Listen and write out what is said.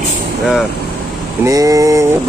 Nah, ini.